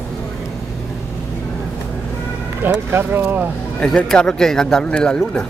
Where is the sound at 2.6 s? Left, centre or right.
Right.